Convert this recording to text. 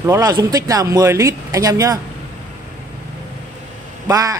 Nó là dung tích là 10 lít anh em nhá. 3.